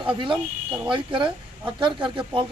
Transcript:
अविलंब कार्रवाई करें और कर करके पोल।